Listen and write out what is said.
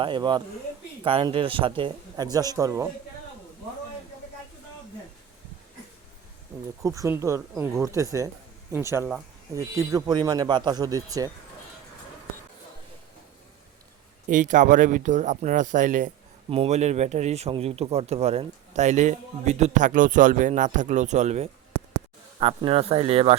এবার কারেন্টের সাথে অ্যাডজাস্ট করব। খুব সুন্দর ঘুরতেছে ইনশাল্লাহ। এই যে তীব্র পরিমাণে বাতাসও দিচ্ছে। এই কাভারের ভিতর আপনারা চাইলে মোবাইলের ব্যাটারি সংযুক্ত করতে পারেন, তাইলে বিদ্যুৎ থাকলেও চলবে, না থাকলেও চলবে। আপনারা চাইলে।